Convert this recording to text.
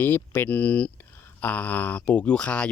นี้เป็น ปลูกยูคา